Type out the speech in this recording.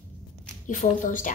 You fold those down.